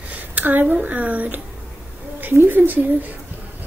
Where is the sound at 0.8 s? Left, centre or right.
Right.